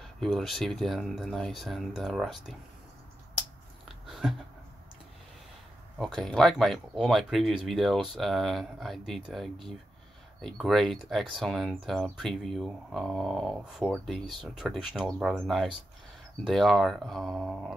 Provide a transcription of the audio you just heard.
You will receive it and nice and rusty. Okay, like all my previous videos, I did give a great, excellent preview for these traditional Brother knives. They are